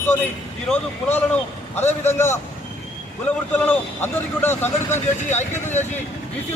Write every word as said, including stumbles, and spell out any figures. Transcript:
ఈరోజు కులాలను, అదేవిధంగా కుల వృత్తులను అందరికీ కూడా సంఘటితం చేసి, ఐక్యత చేసి బీసీ.